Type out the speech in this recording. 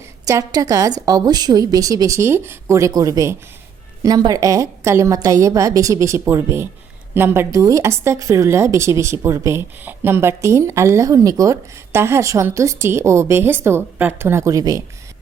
চারটা কাজ অবশ্যই বেশি বেশি করে করবে। নাম্বার 1, কালেমা তাইয়্যেবা বেশি বেশি পড়বে। নাম্বার 2, আস্তাগফিরুল্লাহ বেশি বেশি পড়বে। নাম্বার 3, আল্লাহর নিকট তাহার সন্তুষ্টি ও বেহেশত প্রার্থনা করিবে।